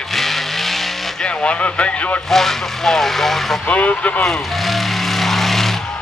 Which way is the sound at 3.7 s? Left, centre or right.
Left.